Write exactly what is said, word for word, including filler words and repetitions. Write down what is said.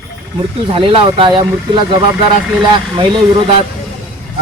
मृत्यू झालेला होता. या मृत्यूला जबाबदार असलेल्या महिलेविरोधात.